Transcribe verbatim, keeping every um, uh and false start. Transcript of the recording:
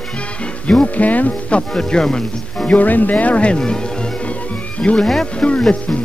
You can't stop the Germans. You're in their hands. You'll have to listen.